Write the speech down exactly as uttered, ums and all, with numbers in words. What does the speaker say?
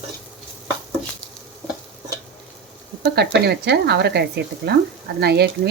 இப்போ கட் பண்ணி வச்ச அவரைக்காயை சேர்த்துக்கலாம். அது நான் ஏற்கனவே.